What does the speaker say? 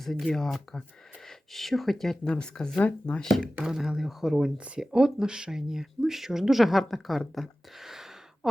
Зодіака. Що хочуть нам сказати наші ангели-охоронці? Отношения. Ну що ж, дуже гарна карта.